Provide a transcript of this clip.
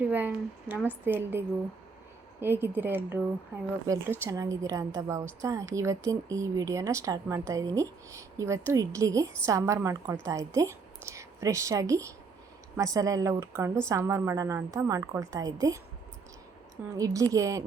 Everyone, ನಮಸ್ತೆ ಎಲ್ರಿಗೂ. ಹೇಗಿದ್ದೀರಾ ಎಲ್ಲರೂ? I hope ಎಲ್ಲರೂ ಚೆನ್ನಾಗಿದ್ದೀರಾ ಅಂತ ಭಾವಿಸ್ತಾ ಇವತ್ತಿನ ಈ ವಿಡಿಯೋನ ಸ್ಟಾರ್ಟ್ ಮಾಡ್ತಾಯಿದ್ದೀನಿ. ಇವತ್ತು ಇಡ್ಲಿಗೆ ಸಾಂಬಾರು ಮಾಡ್ಕೊಳ್ತಾ ಇದ್ದೆ. ಫ್ರೆಶ್ಶಾಗಿ ಮಸಾಲೆ ಎಲ್ಲ ಹುರ್ಕೊಂಡು ಸಾಂಬಾರು ಮಾಡೋಣ ಅಂತ ಮಾಡ್ಕೊಳ್ತಾ ಇದ್ದೆ. ಇಡ್ಲಿಗೆ.